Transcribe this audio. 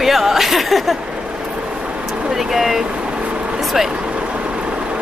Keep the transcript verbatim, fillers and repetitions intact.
We are. I'm gonna go this way.